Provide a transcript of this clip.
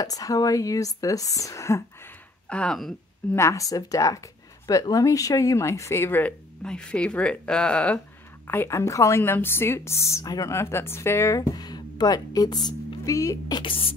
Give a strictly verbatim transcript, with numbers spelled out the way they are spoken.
That's how I use this um, massive deck. But let me show you my favorite, my favorite, uh, I, I'm calling them suits. I don't know if that's fair, but it's the